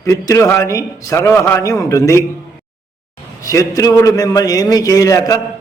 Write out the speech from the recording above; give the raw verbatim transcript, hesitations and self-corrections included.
పితృహాని, సర్వహాని ఉంటుంది. శత్రువులు మిమ్మల్ని ఏమీ చేయలేక.